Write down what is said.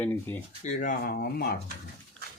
नहीं थी। राम।